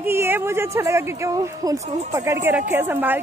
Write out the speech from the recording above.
ये मुझे अच्छा लगा क्योंकि वो उसको पकड़ के रखे हैं, संभाल।